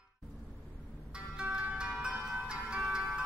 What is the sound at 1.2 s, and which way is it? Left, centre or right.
Music, centre.